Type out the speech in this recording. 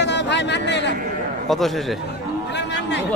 কত শেষে?